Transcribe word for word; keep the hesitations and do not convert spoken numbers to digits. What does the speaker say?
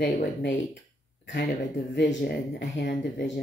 They would make kind of a division, a hand division.